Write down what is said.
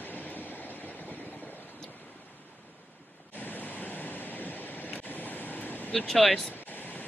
Good choice.